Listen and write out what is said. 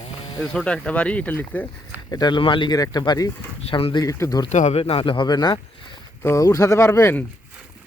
এই ছোট একটা বাড়ি ইটালিতে, এটা হলো মালিকের একটা বাড়ি। সামনের দিকে একটু ধরতে হবে, না হলে হবে না। তো উঠাতে পারবেন?